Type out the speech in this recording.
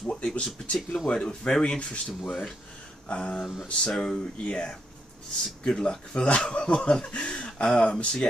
It was a particular word. It was a very interesting word. So yeah, good luck for that one. So yeah.